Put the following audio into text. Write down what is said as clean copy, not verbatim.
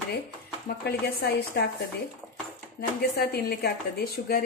ಮಕ್ಕಳಿಗೆ ಸಹ ಇಷ್ಟ ಆಗ್ತದೆ, ನಮಗೆ ಸಹ ತಿನ್ಲಿಕ್ಕೆ ಆಗ್ತದೆ. ಶುಗರ್.